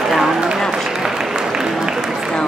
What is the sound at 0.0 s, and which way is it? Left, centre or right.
Run, centre.